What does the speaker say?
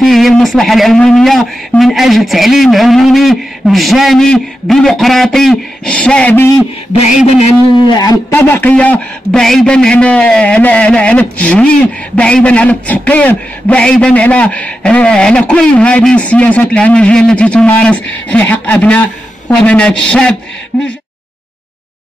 هي المصلحة العمومية من أجل تعليم عمومي مجاني ديمقراطي شعبي، بعيدا عن الطبقية، بعيدا على التجهيل، بعيدا على التفقير، بعيدا على كل هذه السياسات الهمجية التي تمارس في حق أبناء وبنات الشعب.